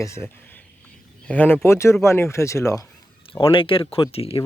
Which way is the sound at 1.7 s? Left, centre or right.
Left.